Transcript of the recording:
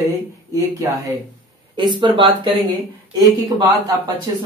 ये क्या है, इस पर बात करेंगे। एक एक बात आप अच्छे से।